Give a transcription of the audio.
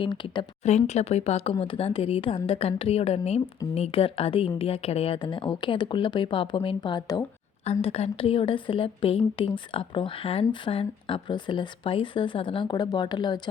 கிட்ட ஃப்ரண்ட்டில் போய் பார்க்கும்போது தான் தெரியுது அந்த கண்ட்ரியோட நேம் நிகர், அது இந்தியா கிடையாதுன்னு. ஓகே, அதுக்குள்ளே போய் பார்ப்போமேன்னு பார்த்தோம். அந்த கண்ட்ரியோட சில பெயிண்டிங்ஸ், அப்புறம் ஹேண்ட் ஃபேன், அப்புறம் சில ஸ்பைசஸ் அதெல்லாம் கூட பாட்டிலில் வச்சு.